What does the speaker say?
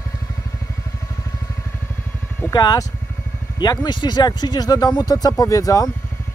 Łukasz, jak myślisz, że jak przyjdziesz do domu, to co powiedzą?